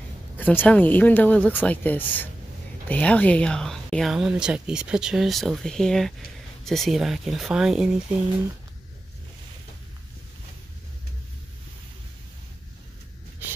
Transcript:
Because I'm telling you, even though it looks like this, they out here, y'all. Yeah, I want to check these pictures over here to see if I can find anything.